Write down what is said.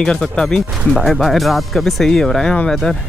कर सकता अभी। Bye bye. रात का भी सही हो रहा है यहाँ वेदर।